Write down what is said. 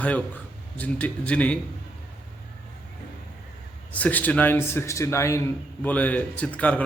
বিধায়ক যিনি 69 69 বলে চিৎকার করে।